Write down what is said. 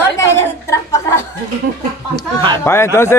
Vaya, entonces.